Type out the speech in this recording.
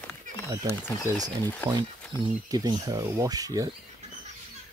I don't think there's any point in giving her a wash yet.